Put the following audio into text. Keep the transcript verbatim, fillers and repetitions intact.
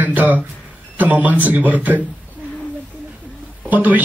ಅಂತ ನಮ್ಮ ಮನಸ್ಸಿಗೆ ಬರುತ್ತೆ. ಒಂದು.